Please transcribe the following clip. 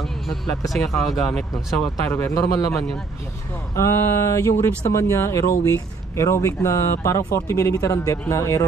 Nag-flat kasi nga kakagamit, no. So tire wear, normal naman yun. Yung rims naman niya, Heroic na parang 40 mm ang depth na aero.